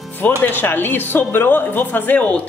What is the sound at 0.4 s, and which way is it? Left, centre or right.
Speech, left.